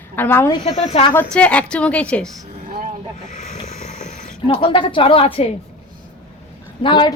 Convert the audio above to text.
আর মামুনির ক্ষেত্রে চা হচ্ছে এক চুমুকেই শেষ। নকল দেখা চড়ো আছে না।